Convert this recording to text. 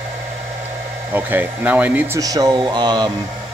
Okay, now I need to show.